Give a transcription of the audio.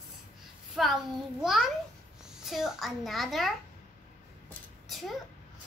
From one to another, to.